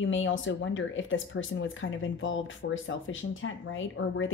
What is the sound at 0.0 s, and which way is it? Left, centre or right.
Speech, left.